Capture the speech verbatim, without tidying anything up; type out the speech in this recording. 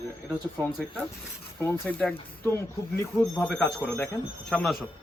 এটা হচ্ছে ফ্রন্ট সাইডটা। ফ্রন্ট সাইডটা একদম খুব নিখুঁত ভাবে কাজ করা, দেখেন, সামনে আসো।